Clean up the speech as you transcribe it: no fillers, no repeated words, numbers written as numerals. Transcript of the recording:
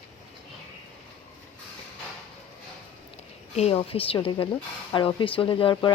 এই অফিস চলে গেল। আর অফিস চলে যাওয়ার পর।